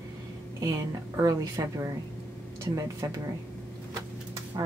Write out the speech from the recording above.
in early February to mid-February. All